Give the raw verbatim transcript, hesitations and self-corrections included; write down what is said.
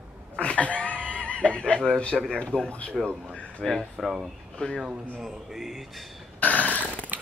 Je hebt het echt, ze hebben het echt dom gespeeld, man. Twee Ja. vrouwen. Kon niet anders. Nooit.